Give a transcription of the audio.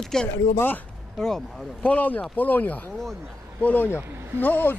Roma? Roma, Roma. Polonia, Polonia. Polonia. Polonia. No,